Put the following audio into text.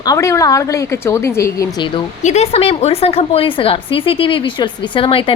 അവിടെയുള്ള ആളുകളെയൊക്കെ ചോദ്യം ചെയ്യുകയും ചെയ്തു. ഇതേസമയം ഒരു സംഘം പോലീസുകാർ CCTV visuals വിശദമായി തന്നെ